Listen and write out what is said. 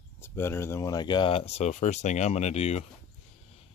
It's better than what I got. So first thing I'm going to do